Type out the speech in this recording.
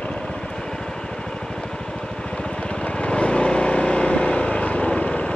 (no speech)